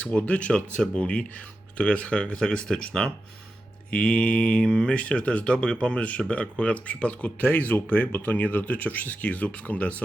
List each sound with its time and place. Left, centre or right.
0.0 s speech: left